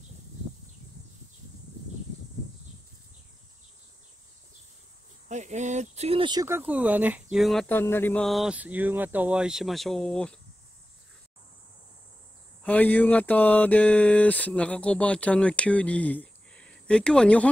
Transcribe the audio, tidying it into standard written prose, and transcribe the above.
はい、次の収穫はね、夕方になります。夕方お会いしましょう。はい、夕方です。中子ばあちゃんのきゅうり。今日は日本